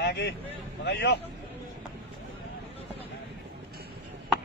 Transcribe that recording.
आगे भगाइयो।